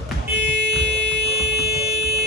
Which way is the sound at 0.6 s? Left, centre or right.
Right.